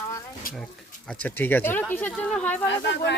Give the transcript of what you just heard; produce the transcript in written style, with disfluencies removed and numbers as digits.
আচ্ছা ঠিক আছে। এগুলো কিসের জন্য হয় বলো তো?